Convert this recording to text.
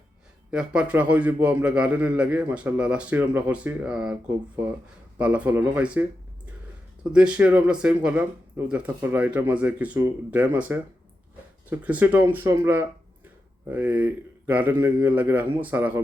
এক পার্ট রাখা হয়ে যাব আমরা গার্ডেনের লাগে। মাশাল্লাহ, লাস্ট ইয়ার আমরা করছি আর খুব ভালো ফলনও পাইছি। তো দিস ইয়ারও আমরা সেম করলাম। ও দেখতে পারা, এটার মাঝে কিছু ড্যাম আছে। তো কিছুটা অংশ আমরা এই গার্ডেন লাগে রাখবো, সারা।